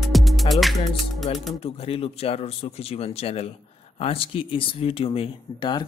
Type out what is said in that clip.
Hello friends, welcome to घरेलू उपचार और सुखी जीवन चैनल। आज की इस वीडियो में डार्क